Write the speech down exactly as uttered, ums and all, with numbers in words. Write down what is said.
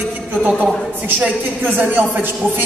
L'équipe que t'entends, c'est que je suis avec quelques amis en fait, je profite.